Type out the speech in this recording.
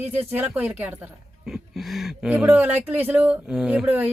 తీసేసి చిలకొయ్యలకి ఎడతారు. ఇప్పుడు లక్లీసులు ఇప్పుడు.